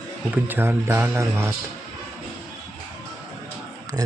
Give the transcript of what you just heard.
কপির ঝাল, ডাল আর ভাত।